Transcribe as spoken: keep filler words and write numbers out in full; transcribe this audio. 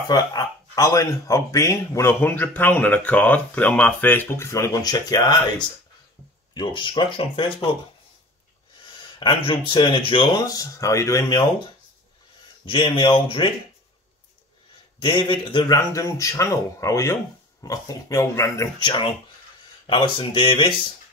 For Alan Hogbean won a hundred pound on a card. Put it on my Facebook if you want to go and check it out. It's Yorkshire Scratch on Facebook. Andrew Turner Jones, how are you doing, me old? Jamie Aldred. David the Random Channel, how are you? My old Random Channel. Alison Davis.